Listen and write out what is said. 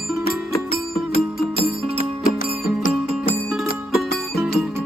(no speech)